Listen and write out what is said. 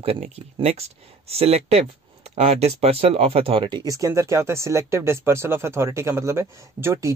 करने की। Next, selective dispersal of authority. इसके अंदर क्या होता है, selective dispersal of authority का मतलब है जो